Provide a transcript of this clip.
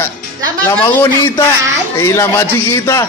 La más bonita y la más chiquita.